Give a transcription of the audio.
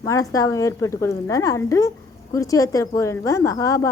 மனஸ்தாபம் ஏற்பட்டுக் கொள்கின்றனர். அன்று குருட்சேத்திர போர் என்பது.